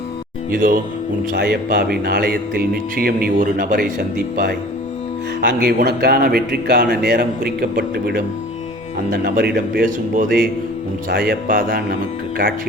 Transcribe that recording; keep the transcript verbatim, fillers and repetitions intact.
இதோ உன் சாய்பாபாவின் ஆலயத்தில் நிச்சயம் நீ ஒரு நபரை சந்திப்பாய். அங்கே உனக்கான வெற்றிக்கான நேரம் குறிக்கப்பட்டுவிடும். அந்த நபரிடம் பேசும்போதே உன் சாயப்பா தான் நமக்கு காட்சி.